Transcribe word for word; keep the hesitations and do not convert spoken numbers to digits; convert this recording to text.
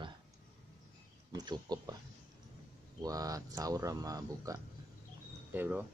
Ini cukup lah buat sahur sama buka. Oke bro.